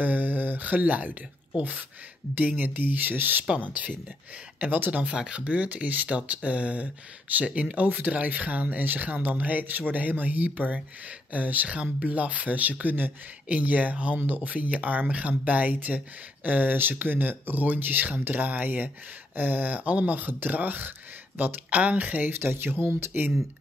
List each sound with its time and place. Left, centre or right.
0.0 s speech: right
5.0 s speech: centre
22.3 s speech: right